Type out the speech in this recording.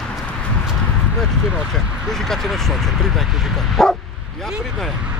Ne ti noče, kuži, kaj ti reči noče, pridna je kužika. Ja, pridna je.